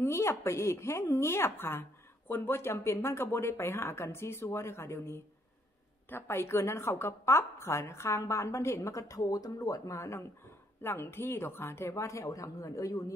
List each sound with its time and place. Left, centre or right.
0.0 s a woman's voice: left